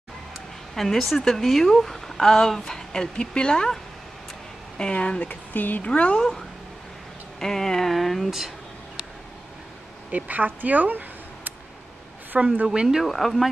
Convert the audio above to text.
And this is the view of El Pipila and the cathedral and a patio from the window of my